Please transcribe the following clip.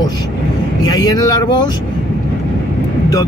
Y ahí en el Arbós, donde